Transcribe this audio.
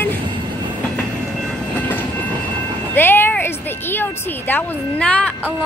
There is the EOT. That was not a long.